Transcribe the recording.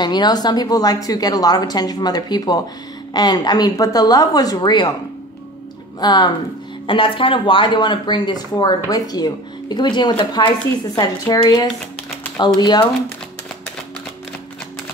You know, some people like to get a lot of attention from other people. And I mean, but the love was real. And that's kind of why they want to bring this forward with you. You could be dealing with a Pisces, a Sagittarius, a Leo.